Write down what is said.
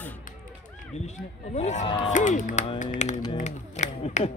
Gelişine. Nein.